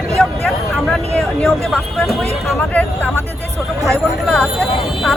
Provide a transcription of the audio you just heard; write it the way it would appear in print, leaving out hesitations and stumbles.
নিয়োগ দেন, আমরা নিয়োগে বাস্তবায়ন করি। আমাদের যে ছোটো ভাই বোনগুলো আছে তারা।